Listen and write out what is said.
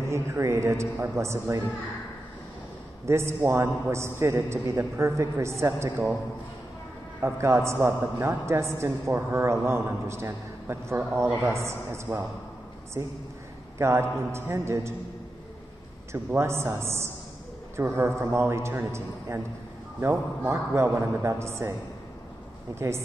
He created our Blessed Lady. This one was fitted to be the perfect receptacle of God's love, but not destined for her alone, understand, but for all of us as well. See? God intended to bless us through her from all eternity. And no, mark well what I'm about to say, in case